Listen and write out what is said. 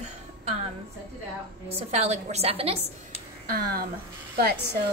Cephalic or saphenous. But so